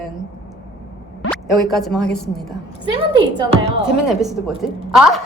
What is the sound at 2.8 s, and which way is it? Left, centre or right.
Speech, centre.